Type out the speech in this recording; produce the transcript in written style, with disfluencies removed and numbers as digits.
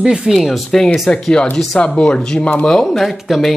Bifinhos, tem esse aqui, ó, de sabor de mamão, né, que também